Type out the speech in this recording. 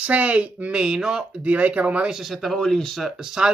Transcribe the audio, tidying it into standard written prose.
6 meno, direi che Roman Reigns e Seth Rollins, salvo